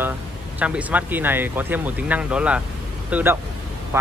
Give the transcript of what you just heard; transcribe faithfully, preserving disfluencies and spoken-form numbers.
Trang bị Smart Key này có thêm một tính năng đó là tự động.